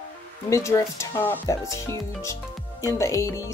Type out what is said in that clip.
Midriff top that was huge in the 80s.